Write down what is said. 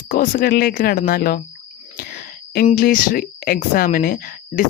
കോഴ്സുകളിലേക്ക് കടന്നാലോ? ഇംഗ്ലീഷ് എക്സാമിന്.